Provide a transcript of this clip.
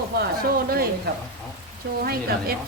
พ่อโชว์เลย ครับ โชว์ให้กับ F